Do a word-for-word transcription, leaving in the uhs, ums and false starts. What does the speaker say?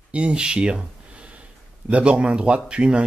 Inisheer. D'abord main droite, puis main.